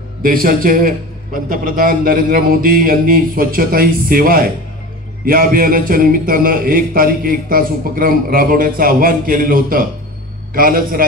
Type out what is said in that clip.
देशाचे पंतप्रधान नरेंद्र मोदी यांनी स्वच्छता ही सेवा आहे या अभियानाच्या निमित्तानं 1 तारीख 1 तास उपक्रम राबवण्याचं आवाहन केलेलं होतं. कालच.